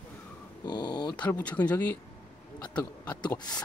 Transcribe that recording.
탈부착은 저기, 아 뜨거, 아 뜨거.